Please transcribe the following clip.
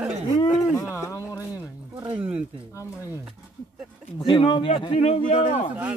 ᱟᱢ ᱚᱨᱮᱧ ᱢᱮ᱾ ᱚᱨᱮᱧ ᱢᱮᱱᱛᱮ᱾ ᱟᱢ ᱚᱨᱮᱧ ᱢᱮ᱾ चिन्हो गया, चिन्हो गया।